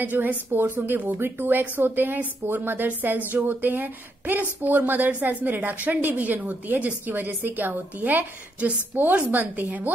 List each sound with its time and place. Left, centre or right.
0.0 s a woman's voice: right